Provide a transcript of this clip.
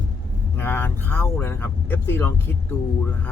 งานเข้าเลยนะครับ FC ลองคิดดูนะครั